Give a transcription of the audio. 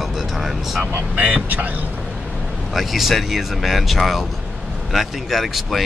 At times. I'm a man child. Like he said, he is a man child. And I think that explains.